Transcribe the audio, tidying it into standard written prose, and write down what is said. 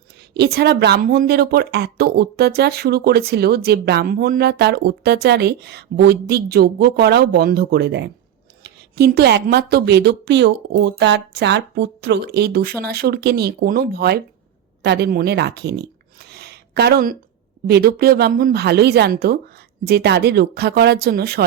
এছাড়া ব্রাহ্মণদের ওপর এত অত্যাচার শুরু করেছিল যে ব্রাহ্মণরা তার অত্যাচারে বৈদিক যজ্ঞ করাও বন্ধ করে দেয়। কিন্তু একমাত্র বেদপ্রিয় ও তার চার পুত্র এই দূষণাসুরকে নিয়ে কোনো ভয় তাদের মনে রাখেনি। কারণ বেদপ্রিয় ব্রাহ্মণ ভালোই জানতো যে তাদের রক্ষা করার জন্য।